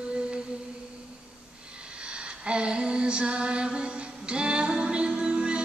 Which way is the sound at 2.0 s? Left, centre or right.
Right.